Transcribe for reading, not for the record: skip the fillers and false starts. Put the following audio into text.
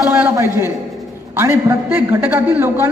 चालवायला पाहिजे आणि प्रत्येक घटकातील लोकांना.